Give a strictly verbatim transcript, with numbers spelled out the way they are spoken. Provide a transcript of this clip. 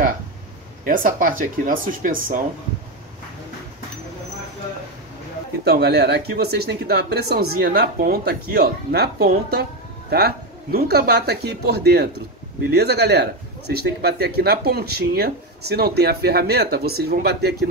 Essa parte aqui na suspensão. Então, galera, aqui vocês têm que dar uma pressãozinha na ponta aqui, ó, na ponta, tá? Nunca bata aqui por dentro, beleza, galera? Vocês têm que bater aqui na pontinha. Se não tem a ferramenta, vocês vão bater aqui.